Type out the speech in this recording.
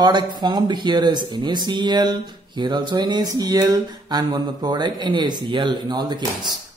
Product formed here is NaCl, here also NaCl, and one more product NaCl in all the case.